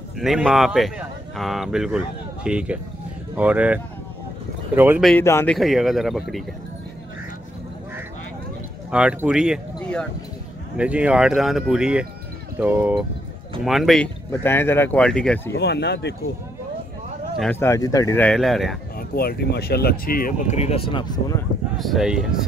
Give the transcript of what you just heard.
नहीं, माँ पे। हाँ, बिल्कुल ठीक है। और फिरोज भाई, दांत दिखाइएगा ज़रा बकरी के। आठ पूरी है? जी, आठ। नहीं जी, आठ दांत पूरी है। तो मान भाई, बताएं ज़रा क्वालिटी कैसी है? हवाना देखो। उस्ताद जी, ਤੁਹਾਡੀ ਰਾਏ ਲੈ ਰਹੇ हैं। हाँ, क्वालिटी माशाल्लाह अच्छी है, बकरी का सनप सोहना है। सही है।